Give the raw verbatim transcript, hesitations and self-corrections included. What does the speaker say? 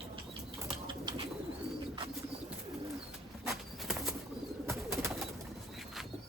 (no speech)